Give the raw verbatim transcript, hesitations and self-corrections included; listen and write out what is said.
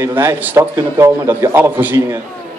In hun eigen stad kunnen komen, dat hier alle voorzieningen.